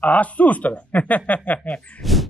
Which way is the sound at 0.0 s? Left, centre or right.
Left.